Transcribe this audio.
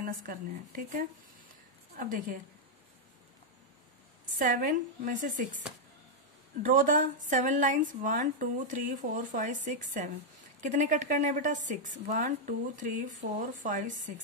Minus करने हैं, ठीक है। अब देखिए 7 में से 6, draw the 7 lines, 1 2 3 4 5 6 7। कितने कट करने हैं बेटा? 6, 1 2 3 4 5 6।